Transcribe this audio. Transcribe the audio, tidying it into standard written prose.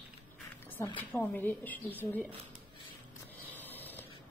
C'est un petit peu emmêlé, je suis désolée.